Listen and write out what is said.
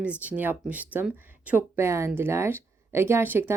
için yapmıştım. Çok beğendiler. Gerçekten.